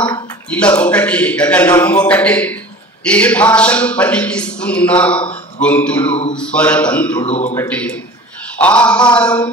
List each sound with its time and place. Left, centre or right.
0.5 s a man's voice: centre
5.6 s a sound: centre
6.3 s a man's voice: centre
7.2 s speech: left
7.5 s a sound: centre
8.5 s a man's voice: centre